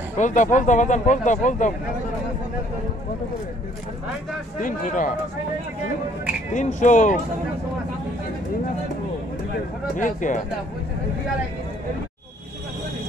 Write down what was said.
ফোজ দাও, ফোজ দাও বাজান, ফোজ দাও, ফোজ দাও। 300 টাকা, 300। মিরকা।